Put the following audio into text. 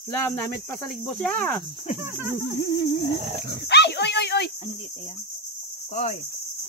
Lam, namit pa sa ligbo siya. Ay, oy, oy, oy. Ano dito yan? Koy.